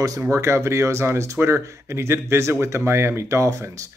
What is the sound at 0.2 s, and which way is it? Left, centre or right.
Speech, right.